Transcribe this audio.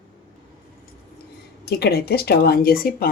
ఇక్కడైతే stove on చేసి pan.